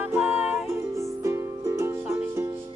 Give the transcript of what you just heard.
Vomit.